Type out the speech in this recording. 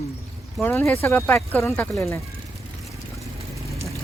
म्हणून हे सगळं पॅक करून टाकलेलं आहे.